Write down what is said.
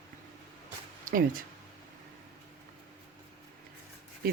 Evet.